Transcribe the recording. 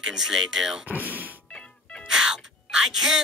Seconds later. Help! I can't.